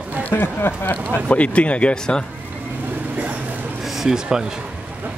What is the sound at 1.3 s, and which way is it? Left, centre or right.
Speech, left.